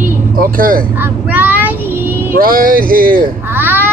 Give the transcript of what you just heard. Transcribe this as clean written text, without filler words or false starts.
Okay. I'm right here. Right here.